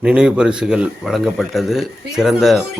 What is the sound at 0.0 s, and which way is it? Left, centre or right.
Speech, centre.